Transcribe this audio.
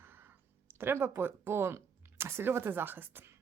Треба посилювати захист.